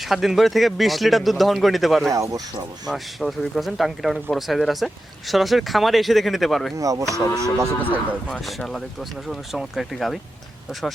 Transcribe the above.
7 দিন পরে থেকে 20 লিটার দুধ দহন করে নিতে পারবে। হ্যাঁ, অবশ্যই অবশ্যই। মাশাআল্লাহ, দেখতে পাচ্ছেন টাঙ্কিটা অনেক বড় সাইজের আছে, সরাসরি খামারে এসে দেখে নিতে পারবে। অবশ্যই অবশ্যই। বাছুরটা সাইড দাও। মাশাআল্লাহ, দেখতে পাচ্ছেন দর্শক, অনেক চমৎকার একটি গাভী। তো।